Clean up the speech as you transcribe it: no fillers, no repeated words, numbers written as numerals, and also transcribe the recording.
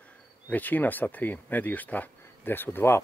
Većina sa tri medišta, gde su dva.